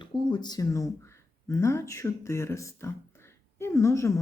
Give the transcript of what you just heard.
Початкову ціну на 400 і множимо.